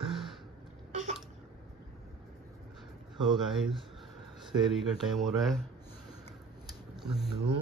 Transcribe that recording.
तो गाइस सेहरी का टाइम हो रहा है। नन्नू।